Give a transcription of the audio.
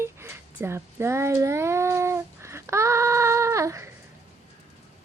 จับได้แล้วอ้า